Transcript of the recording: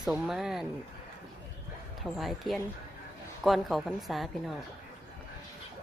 สมมาถวายเทียน ก่อนเข้าพรรษาพี่น้อง